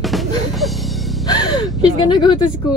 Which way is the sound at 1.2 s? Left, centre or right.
Centre.